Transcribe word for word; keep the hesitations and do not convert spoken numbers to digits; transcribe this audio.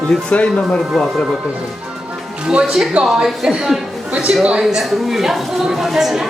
Ліцей номер два треба казати. Почекайте. Почекайте. Зареєструють.